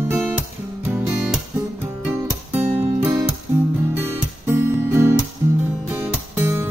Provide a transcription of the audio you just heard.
(no speech)